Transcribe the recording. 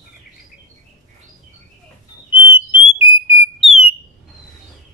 (no speech)